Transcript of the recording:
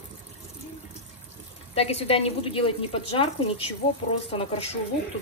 Так, я сюда не буду делать ни поджарку, ничего, просто накрошу лук. Тут.